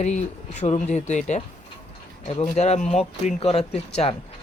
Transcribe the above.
Showroom যেহেতু এটা, এবং যারা মগ প্রিন্ট করাতে চান।